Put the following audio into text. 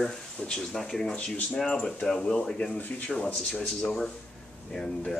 Which is not getting much use now, but will again in the future once this race is over. And